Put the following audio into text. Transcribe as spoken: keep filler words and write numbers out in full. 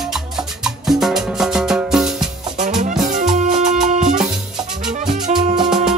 (no speech)